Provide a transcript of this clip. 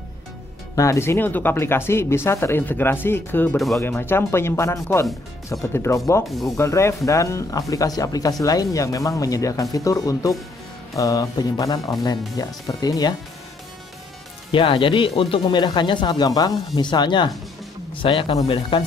Nah, di sini untuk aplikasi bisa terintegrasi ke berbagai macam penyimpanan cloud seperti Dropbox, Google Drive, dan aplikasi-aplikasi lain yang memang menyediakan fitur untuk penyimpanan online ya, seperti ini ya. Ya, jadi untuk memindahkannya sangat gampang. Misalnya saya akan memindahkan.